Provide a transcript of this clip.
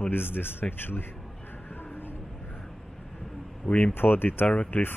What is this actually? We import it directly